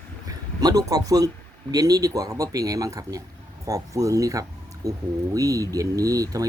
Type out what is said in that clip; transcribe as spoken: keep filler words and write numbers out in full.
มาดูขอบเฟืองเหรียญนี้ดีกว่าครับว่าเป็นไงบ้างครับเนี่ย ขอบเฟืองนี่ครับโอ้โหเหรียญนี้ทำไม